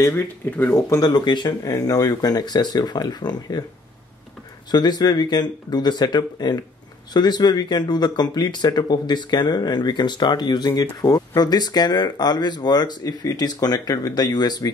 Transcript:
Save it, it will open the location, and now you can access your file from here. So this way we can do the setup, and so this way we can do the complete setup of this scanner, and we can start using it for. Now this scanner always works if it is connected with the USB.